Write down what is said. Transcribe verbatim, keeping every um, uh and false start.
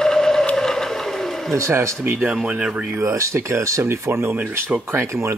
This has to be done whenever you uh, stick a seventy-four millimeter stroke crank in one of